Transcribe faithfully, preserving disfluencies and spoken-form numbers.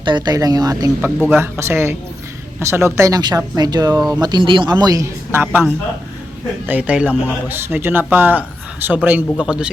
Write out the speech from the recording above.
Tayo-tayo lang yung ating pagbuga kasi nasa loob tayo ng shop, medyo matindi yung amoy, tapang. Tayo-tayo lang mga boss. Medyo napa sobra yung buga ko doon sa